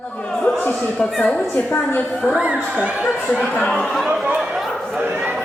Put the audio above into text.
Panowie, odwróćcie się i pocałujcie panie w rączkę na przywitanie.